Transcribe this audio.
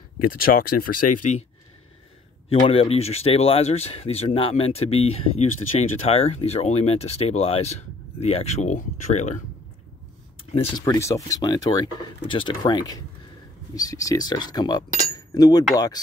Get the chocks in for safety. You want to be able to use your stabilizers. These are not meant to be used to change a tire. These are only meant to stabilize the actual trailer. And this is pretty self-explanatory with just a crank. You see it starts to come up. And the wood blocks.